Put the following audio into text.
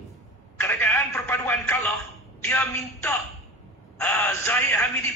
Kerajaan Perpaduan kalah, dia minta Zahid Hamidi.